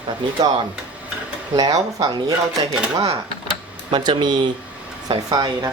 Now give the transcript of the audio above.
แบบนี้ก่อน แล้วฝั่งนี้เราจะเห็นว่า มันจะมีสายไฟนะ